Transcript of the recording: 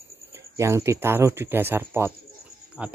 yang ditaruh di dasar pot.